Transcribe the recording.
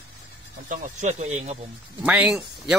มันต้องช่วยตัวเองครับผม ไม่อย่า